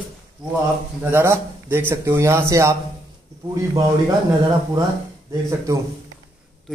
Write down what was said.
वो आप नज़ारा देख सकते हो। यहाँ से आप पूरी बावड़ी का नज़ारा पूरा देख सकते हो। तो।